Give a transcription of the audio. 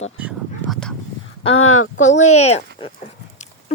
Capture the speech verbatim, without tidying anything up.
А коли.